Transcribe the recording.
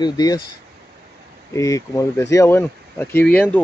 Días. Y como les decía, bueno, aquí viendo.